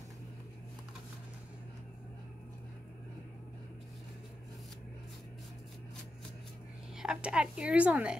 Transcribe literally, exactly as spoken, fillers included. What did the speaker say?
I have to add ears on this.